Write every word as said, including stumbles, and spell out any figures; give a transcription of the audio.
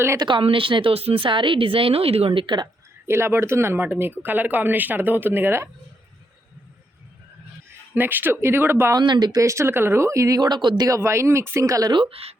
కలనేత combination అయితే వస్తుంది sari design. ఇదిగోండి, ఇక్కడ ఇలా పడుతుంది అనమాట. మీకు కలర్ కాంబినేషన్ అర్థమవుతుంది కదా. నెక్స్ట్ ఇది కూడా బాగుందండి, పేస్టల్ కలరు. ఇది కూడా కొద్దిగా wine mixing colour.